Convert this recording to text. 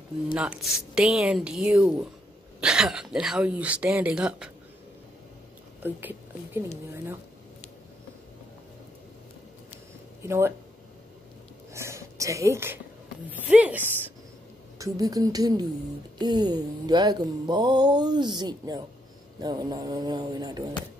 Not stand you. Then how are you standing up? Are you kidding me right now? You know what? Take this! To be continued in Dragon Ball Z. No. No, no, no, no, we're not doing that.